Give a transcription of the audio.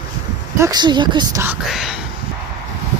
Так що якось так.